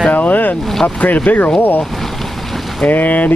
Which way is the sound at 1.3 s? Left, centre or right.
Left.